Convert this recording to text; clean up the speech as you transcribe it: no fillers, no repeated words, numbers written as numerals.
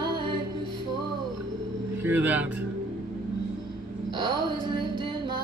Hear that?